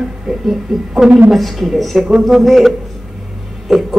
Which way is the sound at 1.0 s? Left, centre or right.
Right.